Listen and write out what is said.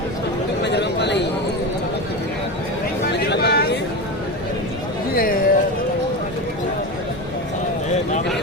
10 రూపాయలు. 10 రూపాయలకి.